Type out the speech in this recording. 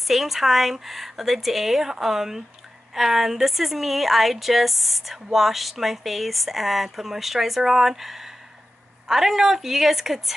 Same time of the day. And this is me. I just washed my face and put moisturizer on. I don't know if you guys could